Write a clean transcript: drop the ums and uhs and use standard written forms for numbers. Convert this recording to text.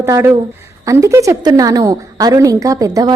అందుకే చెప్తున్నాను, అరుణ్ ఇంకా పెద్దవాడు.